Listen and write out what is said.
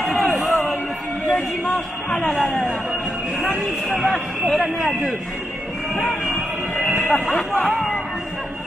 Le dimanche, ah là là là là. Mamie, je vache pour à deux.